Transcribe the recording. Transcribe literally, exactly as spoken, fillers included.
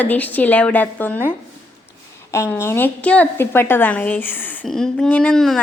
പ്രതീക്ഷിച്ചില്ല ഇവിടെ എത്തുമെന്ന്. എങ്ങനെയൊക്കെയോ എത്തിപ്പെട്ടതാണ് ഗൈസ്. ഇങ്ങനെ.